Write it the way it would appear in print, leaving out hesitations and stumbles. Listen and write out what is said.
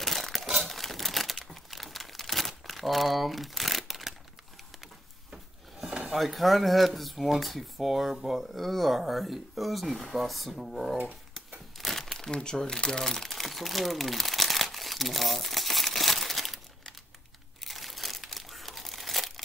I kind of had this once before, but it was alright. It wasn't the best in the world. I'm gonna try it again. It's a little it's not.